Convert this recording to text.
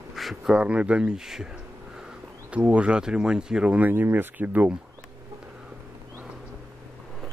Шикарное домище. Тоже отремонтированный немецкий дом.